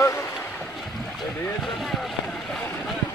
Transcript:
Beleza.